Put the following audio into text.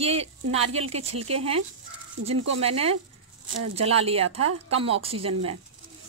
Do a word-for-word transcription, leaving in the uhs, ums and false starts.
ये नारियल के छिलके हैं जिनको मैंने जला लिया था कम ऑक्सीजन में।